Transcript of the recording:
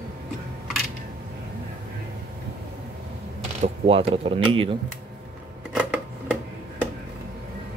Estos cuatro tornillitos.